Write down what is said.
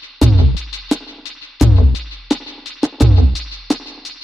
(no speech)